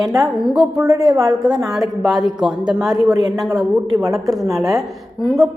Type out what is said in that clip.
ஏன்னா உங்கள் பிள்ளையுடைய வாழ்க்கை தான் நாளைக்கு பாதிக்கும். இந்த மாதிரி ஒரு எண்ணங்களை ஊட்டி வளர்க்குறதுனால உங்கள்.